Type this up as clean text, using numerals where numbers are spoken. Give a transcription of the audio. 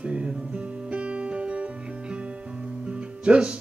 Feel. Just.